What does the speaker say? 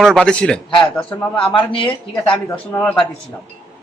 মামলার বাদী ছিলেন? হ্যাঁ, ধর্ষণ মামলা আমার মেয়ে, ঠিক আছে, আমি ধর্ষণ মামলার বাদী ছিলাম।